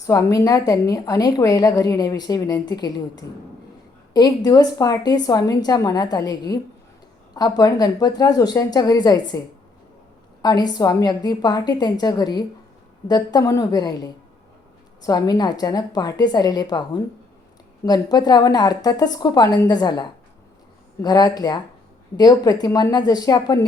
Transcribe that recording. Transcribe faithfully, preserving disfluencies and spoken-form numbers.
स्वामींना त्यांनी अनेक वेळेला घरी येण्याविषयी विनंती केली होती. एक दिवस पहाटे स्वामींच्या मनात आले की आपण गणपतराव जोशांच्या घरी जायचे आणि स्वामी अगदी पहाटे त्यांच्या घरी दत्त म्हणून उभे राहिले. स्वामींना अचानक पहाटेच आलेले पाहून गणपतरावांना अर्थातच खूप आनंद झाला. घरातल्या देवप्रतिमांना जशी आपण.